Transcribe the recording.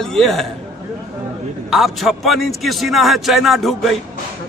ये है, आप 56 इंच की सीना है, चाइना ढुक गई।